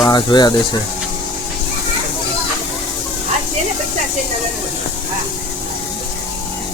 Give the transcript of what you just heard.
આ જોયા દેશે. હા, છે ને, પૈસા છે. હા.